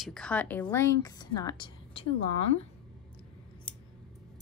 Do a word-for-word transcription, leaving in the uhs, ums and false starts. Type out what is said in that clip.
To cut a length, not too long.